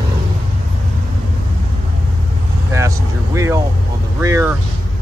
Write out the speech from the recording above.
Passenger wheel on the rear.